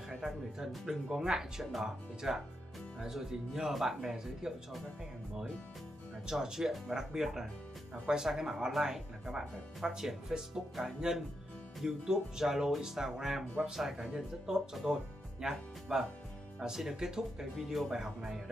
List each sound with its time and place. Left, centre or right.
0.1 s speech: centre
6.2 s speech: centre